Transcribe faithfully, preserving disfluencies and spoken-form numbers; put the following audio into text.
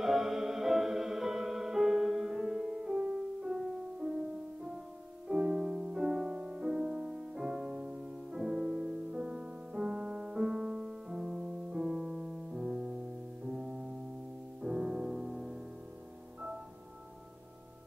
(no speech)